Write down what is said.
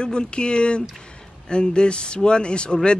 Bunkin, and this one is already